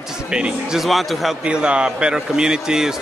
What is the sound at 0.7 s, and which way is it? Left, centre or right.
Speech, centre.